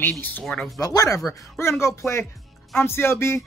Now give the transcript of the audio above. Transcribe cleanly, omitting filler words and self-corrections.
Maybe sort of, but whatever. We're gonna go play. I'm CLB.